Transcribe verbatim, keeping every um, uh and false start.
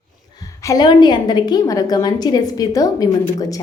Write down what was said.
Hello అండి అందరికీ, మరొక మంచి రెసిపీతో మీ ముందుకు వచ్చాను.